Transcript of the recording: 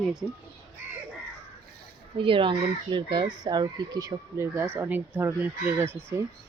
এই যে রঙ্গন ফুলের গাছ, আরও কি কি সব ফুলের গাছ, অনেক ধরনের ফুলের গাছ আছে।